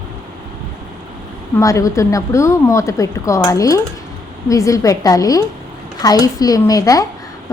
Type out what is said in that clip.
మరుగుతున్నప్పుడు మూత పెట్టుకోవాలి, విజిల్ పెట్టాలి. హై ఫ్లేమ్ మీద.